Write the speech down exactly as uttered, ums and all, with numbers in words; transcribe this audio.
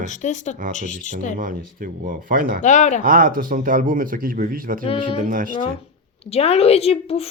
A, to gdzieś tam czterysta trzydzieści cztery. Normalnie z tyłu. Wow, fajna. Dobra. A, to są te albumy, co kiedyś były, widzisz, dwa tysiące siedemnaście. Mm, no. Gianluigi.